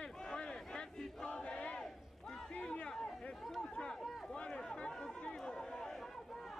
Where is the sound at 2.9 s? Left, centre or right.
Centre.